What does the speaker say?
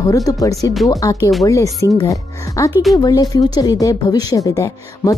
ಹೊರತುಪಡಿಸಿದ್ರು ಆಕೆ ಒಳ್ಳೆ ಸಿಂಗರ್, ಆಕೆಗೆ ಒಳ್ಳೆ ಫ್ಯೂಚರ್ ಇದೆ, ಭವಿಷ್ಯವಿದೆ.